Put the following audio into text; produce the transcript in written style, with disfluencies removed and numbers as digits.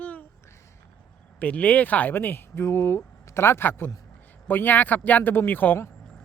เป็นเล่ขายปะนี่ อยู่ตลาดผักพุ่น บ่ยากครับย่านแต่บ่มีของ